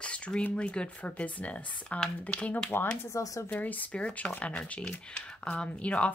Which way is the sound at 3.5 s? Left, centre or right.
Left.